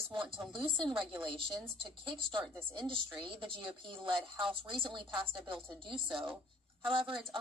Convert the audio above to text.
Want to loosen regulations to kickstart this industry. The GOP-led House recently passed a bill to do so. However, it's